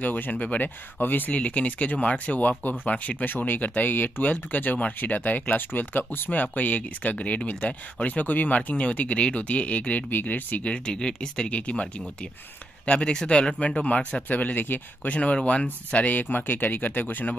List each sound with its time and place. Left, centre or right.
0.0 s speech: left